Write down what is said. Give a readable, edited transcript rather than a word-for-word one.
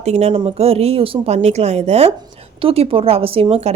பார்த்திங்கன்னா நமக்கு ரீயூஸும் பண்ணிக்கலாம். இதை தூக்கி போடுற அவசியமும் கிடையாது.